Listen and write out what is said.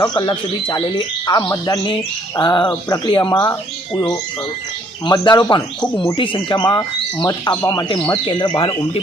6 કલાક સુધી ચાલેલી આ મતદાનની પ્રક્રિયામાં મતદારો પણ ખૂબ મોટી સંખ્યામાં મત આપવા માટે મત કેન્દ્ર બહાર ઉમટી.